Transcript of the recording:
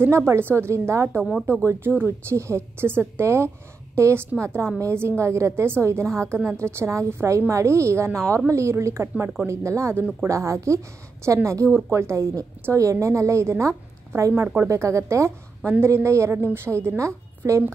ಇದನ್ನು ಬಳಸೋದ್ರಿಂದ ಟೊಮೊಟೊ ಗೊಜ್ಜು ರುಚಿ ಹೆಚ್ಚಿಸುತ್ತೆ, ಟೇಸ್ಟ್ ಮಾತ್ರ ಅಮೇಝಿಂಗ್ ಆಗಿರುತ್ತೆ. ಸೊ ಇದನ್ನು ಹಾಕಿದ ನಂತರ ಚೆನ್ನಾಗಿ ಫ್ರೈ ಮಾಡಿ, ಈಗ ನಾರ್ಮಲ್ ಈರುಳ್ಳಿ ಕಟ್ ಮಾಡ್ಕೊಂಡಿದ್ನಲ್ಲ ಅದನ್ನು ಕೂಡ ಹಾಕಿ ಚೆನ್ನಾಗಿ ಹುರ್ಕೊಳ್ತಾ ಇದ್ದೀನಿ. ಸೊ ಎಣ್ಣೆನಲ್ಲೇ ಇದನ್ನು ಫ್ರೈ ಮಾಡ್ಕೊಳ್ಬೇಕಾಗತ್ತೆ. 1ರಿಂದ 2 ನಿಮಿಷ ಇದನ್ನು ಫ್ಲೇಮ್.